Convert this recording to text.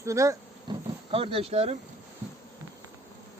Üstüne kardeşlerim.